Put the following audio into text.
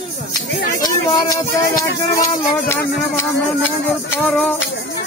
ওই বারেতে ডাকের ভালো ডানে বামে নজর করো।